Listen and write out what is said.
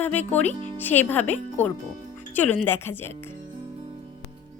ভাবে করি সেইভাবে করব। চলুন দেখা যাক।